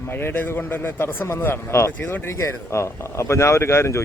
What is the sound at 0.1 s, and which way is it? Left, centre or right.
A man's voice, left.